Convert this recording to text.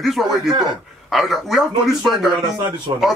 This one wey they talk. We have policemen No, this one we that do understand this one.